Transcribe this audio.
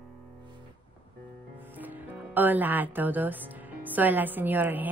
Hola a todos, soy la señora.